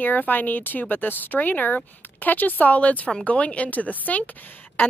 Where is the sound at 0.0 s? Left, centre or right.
Left.